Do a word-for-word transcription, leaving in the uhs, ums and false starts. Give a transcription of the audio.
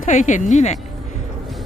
เคยเห็นนี่แหละ